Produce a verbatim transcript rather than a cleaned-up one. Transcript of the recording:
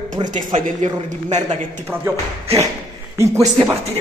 Pure te fai degli errori di merda che ti proprio... In queste partite.